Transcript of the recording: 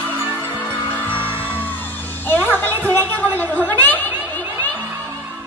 এইবাৰ সকলোৱে ধুনীয়াকৈ ক'ব লাগিব, হ'বনে?